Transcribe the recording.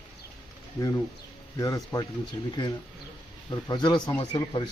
నేను BRS party నుంచి ఎన్నికైనా మరి ప్రజల సమస్యలు.